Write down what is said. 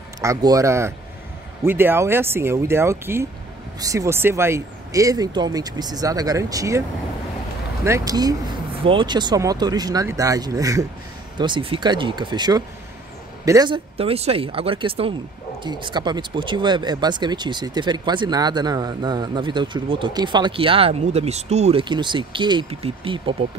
Agora, o ideal é assim, o ideal é que se você vai eventualmente precisar da garantia, né, que volte a sua moto à originalidade, né? Então assim, fica a dica, fechou? Beleza? Então é isso aí. Agora a questão de escapamento esportivo é basicamente isso. Ele interfere quase nada na vida útil do motor. Quem fala que muda a mistura, que não sei o que, pipipi, popopó.